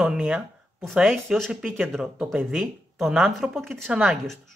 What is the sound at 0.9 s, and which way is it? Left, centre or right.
Speech, centre.